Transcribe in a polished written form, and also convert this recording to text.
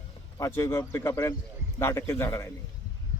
पाचव्या पिकापर्यंत 10% झाडं राहिली.